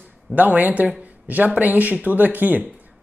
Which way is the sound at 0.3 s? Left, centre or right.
Right.